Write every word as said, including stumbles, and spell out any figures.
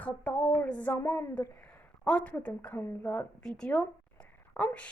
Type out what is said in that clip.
Kadar zamandır atmadım kanala video. Ama.